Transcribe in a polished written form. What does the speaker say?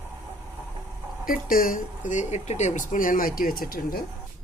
8 table spoon ഞാൻ മാറ്റി വെച്ചിട്ടുണ്ട്.